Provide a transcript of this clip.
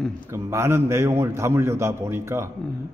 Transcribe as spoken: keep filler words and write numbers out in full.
그 많은 내용을 담으려다 보니까.